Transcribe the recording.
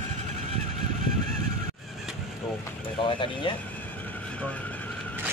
Tuh, kalau tadinya.